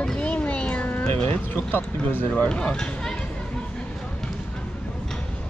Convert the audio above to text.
Değil mi ya? Evet, çok tatlı gözleri var, değil mi?